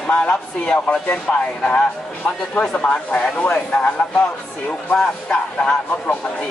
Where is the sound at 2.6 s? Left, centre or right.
Left.